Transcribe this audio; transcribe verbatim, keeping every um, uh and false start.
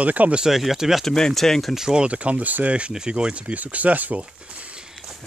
The conversation, you have to, you have to maintain control of the conversation if you're going to be successful.